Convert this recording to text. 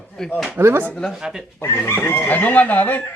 Ali, boss? Ano nga na, are?